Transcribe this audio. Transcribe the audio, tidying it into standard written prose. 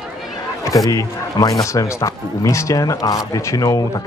Který mají na svém stánku umístěn a většinou také.